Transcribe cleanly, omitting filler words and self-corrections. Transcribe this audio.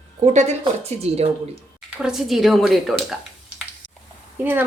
കൂട്ടത്തിൽ കുറച്ച് ജീരകവും കൂടി ഇട്ട് കൊടുക്കാം. ഇനി.